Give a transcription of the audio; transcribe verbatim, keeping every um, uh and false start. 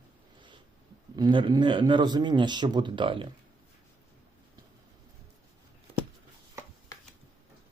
Не- не- Нерозуміння, що буде далі.